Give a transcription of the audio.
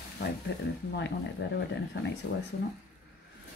If I put the light on it better, I don't know if that makes it worse or not.